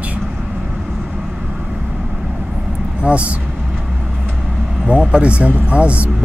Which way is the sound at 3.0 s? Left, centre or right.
Right.